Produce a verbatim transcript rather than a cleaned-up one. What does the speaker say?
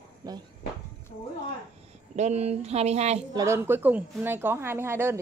Đây. Đơn hai mươi hai là đơn cuối cùng. Hôm nay có hai mươi hai đơn.